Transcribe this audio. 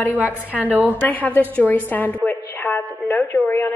Body Works candle. I have this jewelry stand which has no jewelry on it.